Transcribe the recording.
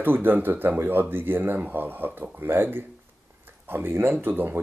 Úgy döntöttem, hogy addig én nem halhatok meg, amíg nem tudom, hogy